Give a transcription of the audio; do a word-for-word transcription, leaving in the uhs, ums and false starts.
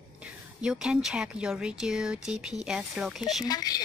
You can check your radio G P S location.